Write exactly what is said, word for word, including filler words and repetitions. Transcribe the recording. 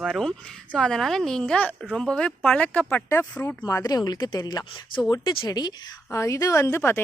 வரும். ஸோ அதனால் நீங்கள் ரொம்பவே பழக்கப்பட்ட ஃப்ரூட் மாதிரி உங்களுக்கு தெரியலாம். ஸோ ஒட்டு செடி இது வந்து பார்த்தீங்கன்னா.